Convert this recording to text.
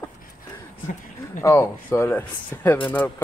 Oh, so that 7 Up.